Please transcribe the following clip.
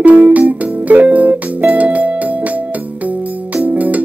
(no speech)